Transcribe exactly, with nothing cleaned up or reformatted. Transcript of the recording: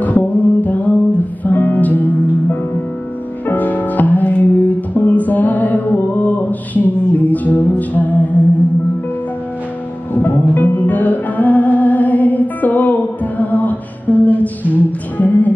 空荡的房间，爱与痛在我心里纠缠。我们的爱走到了今天。